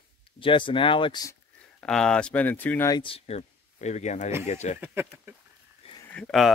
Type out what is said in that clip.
Jess and Alex, spending 2 nights. Here, wave again. I didn't get you.